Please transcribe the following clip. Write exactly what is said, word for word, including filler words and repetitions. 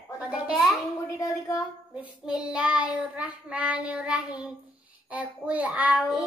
ഓതട്ടെ? കൂട്ടിട്ട് ഓതിക്കോ. ബിസ്മില്ലാഹിർ റഹ്മാനിർ റഹീം. ഖുൽ.